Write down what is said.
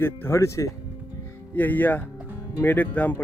જે ધડ છે એ અહીંયા મેડક ધામ.